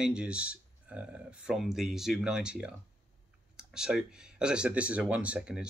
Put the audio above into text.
Changes from the Zoom 90R. So as I said, this is a 1 second.